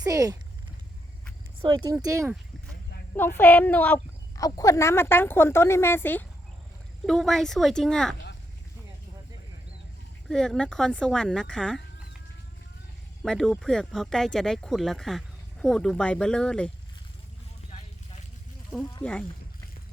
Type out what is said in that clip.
สิ สวยจริง ๆ น้องเฟรมหนูเอาขวดน้ำมาตั้งโคนต้นให้แม่สิ ดูใบสวยจริงอะเผือกนครสวรรค์นะคะ มาดูเผือกเพราะใกล้จะได้ขุดแล้วค่ะหูดูใบเบ้อเร่อเลยโอ้ใหญ่